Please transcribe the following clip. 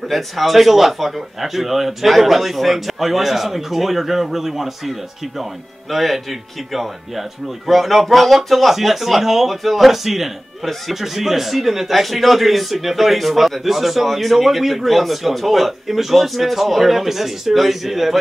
That's how this world fucking. Actually, all you have to do is I really think. Oh, you want to see something cool? You're gonna really want to see this. Keep going. No, yeah, dude, keep going. Yeah, it's really cool. Bro, no, bro, look to the left. See that seed hole? Look to the left. Put a seed in it. Put a seed. Put your seed in it. That's actually, no, dude, insignificant. No, he's this is something. You know what? We agree on this one. But in Majora's Mask, you don't have to necessarily do that.